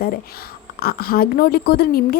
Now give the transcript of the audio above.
ಹಾಗೆ ನೋಡಲಿಕ್ಕೋದ್ರೆ ನಿಮಗೆ.